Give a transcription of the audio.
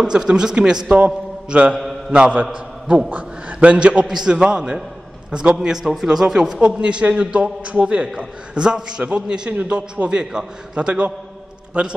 W tym wszystkim jest to, że nawet Bóg będzie opisywany zgodnie z tą filozofią w odniesieniu do człowieka. Zawsze w odniesieniu do człowieka. Dlatego